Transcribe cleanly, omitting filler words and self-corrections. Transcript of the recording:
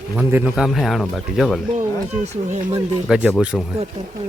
મંદિરનું કામ હે આણો બાકી જો ભલે. બહુ જ ઊંચું હે મંદિર. ગજબ ઓછું હે. કોતર.